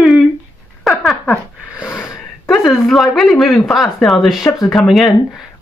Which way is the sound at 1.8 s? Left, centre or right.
Left.